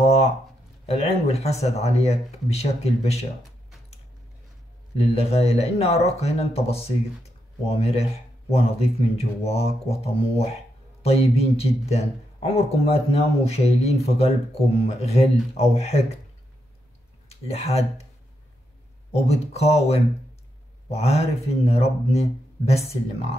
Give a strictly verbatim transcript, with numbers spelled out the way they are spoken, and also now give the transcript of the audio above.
العين والحسد عليك بشكل بشع للغاية، لأن أراك هنا أنت بسيط ومرح ونظيف من جواك وطموح، طيبين جدا، عمركم ما تناموا شايلين في قلبكم غل أو حقد لحد، وبتقاوم وعارف إن ربنا بس اللي معاك.